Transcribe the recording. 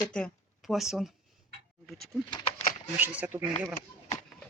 Це пуасон. Бутику на 61 євро.